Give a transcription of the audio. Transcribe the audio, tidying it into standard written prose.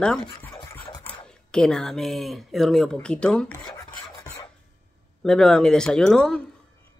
Que nada, me he dormido poquito. Me he preparado mi desayuno.